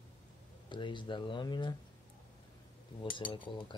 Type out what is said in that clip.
3 da lâmina. Você vai colocar.